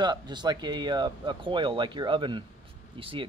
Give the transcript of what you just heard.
Up just like a coil, like your oven. You see it.